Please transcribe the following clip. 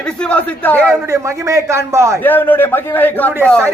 விசுவாசித்தால் தேவனுடைய மகிமையை காண்பாய். தேவனுடைய மகிமையை உன்னுடைய காண்பாய்.